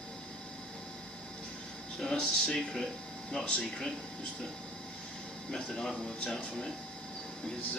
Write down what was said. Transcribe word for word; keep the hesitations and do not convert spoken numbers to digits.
So that's the secret, not a secret, just the method I've worked out from it, is.